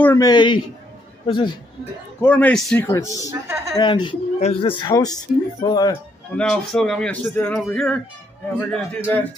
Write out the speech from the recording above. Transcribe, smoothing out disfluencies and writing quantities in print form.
Gourmet, was it Gourmet Secrets? And as this host, well now, so I'm going to sit down over here, and we're going to do that.